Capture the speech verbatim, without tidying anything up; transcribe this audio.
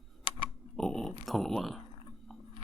โอ้ต้องระวัง